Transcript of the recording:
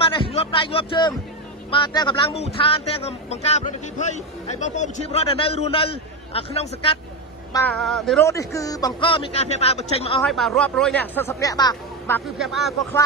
បាទ នេះញាប់ដៃញាប់ជើង បាទ ទាំងកម្លាំងមូលដ្ឋាន ទាំងបង្ការប្រតិគីភ័យ ហើយបងប្អូនប្រជាពលរដ្ឋដែលនៅរស់នៅក្នុងសង្កាត់ បាទ និរោធនេះ គឺបង្កមានការភ្ញាក់ផ្អើលបញ្ចេញមកអស់ហើយ បាទ រាប់រយនាក់ សិបនាក់ បាទ គឺភ្ញាក់ផ្អើលក៏ខ្លា។